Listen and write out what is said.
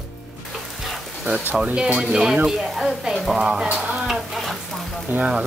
炒了一锅牛肉，哇！你看。